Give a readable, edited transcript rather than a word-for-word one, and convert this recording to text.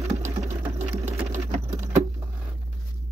(no speech)